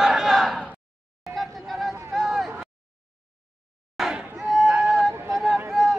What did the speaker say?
करायचं काय?